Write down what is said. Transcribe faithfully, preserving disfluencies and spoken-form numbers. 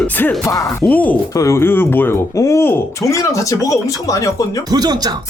셋, 빵! 오! 저 이거, 이거 뭐야 이거? 오! 종이랑 같이 뭐가 엄청 많이 왔거든요? 도전장!